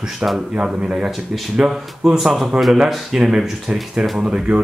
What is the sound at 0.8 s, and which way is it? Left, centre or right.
Speech, right.